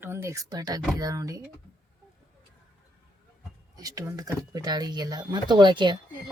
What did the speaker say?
ಎಷ್ಟೊಂದು ಎಕ್ಸ್ಪರ್ಟ್ ಆಗ್ಬಿಟ್ಟಿದ ನೋಡಿ, ಎಷ್ಟೊಂದು ಕಲ್ತ್ಬಿಟ್ಟಾಳ ಈಗೆಲ್ಲ. ಮತ್ತೆ ತಗೊಳಕ್ಕೆ.